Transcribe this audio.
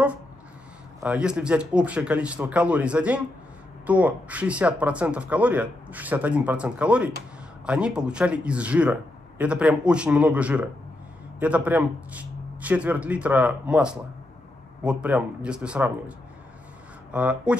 Если взять общее количество калорий за день, то 60% калорий, 61% калорий они получали из жира. Это прям очень много жира. Это прям четверть литра масла. Вот прям, если сравнивать. Очень